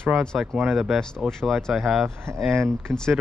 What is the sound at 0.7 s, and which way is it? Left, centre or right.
Speech, centre.